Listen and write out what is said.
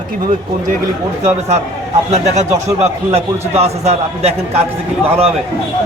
কীভাবে কোন জায়গায় গেলে পড়তে হবে স্যার? আপনার দেখা যশোর বা খুলনা পরিচিত আছে স্যার, আপনি দেখেন কার কাছে গেলে ভালো হবে।